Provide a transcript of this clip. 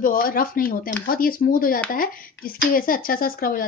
Rough नहीं होते हैं, बहुत ही स्मूथ हो जाता है, जिसकी वजह से अच्छा सा स्क्रब हो जाता है।